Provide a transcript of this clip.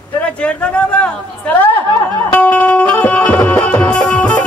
तेरे जेठ दा नाम है? चल।